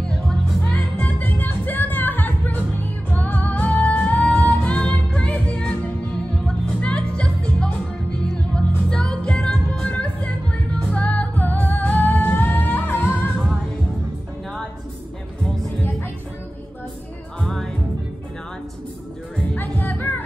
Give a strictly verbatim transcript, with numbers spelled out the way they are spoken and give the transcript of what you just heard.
And nothing up till now has proved me wrong. I'm crazier than you. That's just the overview. So get on board or simply move along. I'm not impulsive. And yet I truly love you. I'm not deranged. I never.